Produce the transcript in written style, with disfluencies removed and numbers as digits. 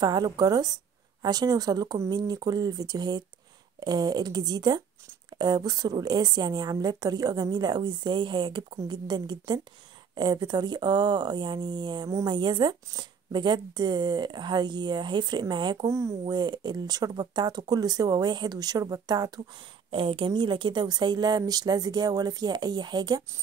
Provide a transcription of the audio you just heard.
فعلوا الجرس عشان يوصل لكم مني كل الفيديوهات الجديدة. بصوا القلقاس يعني عاملاه بطريقة جميلة قوي إزاي، هيعجبكم جدا جدا، بطريقة يعني مميزة بجد. هيفرق معاكم. والشوربة بتاعته كله سوا واحد، والشوربة بتاعته جميلة كده وسايلة، مش لزجة ولا فيها اي حاجة.